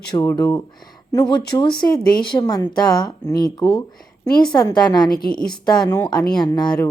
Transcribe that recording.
చూడు, నువ్వు చూసే దేశమంతా నీకు నీ సంతానానికి ఇస్తాను అని అన్నారు.